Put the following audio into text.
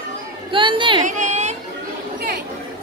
Go in there. Okay.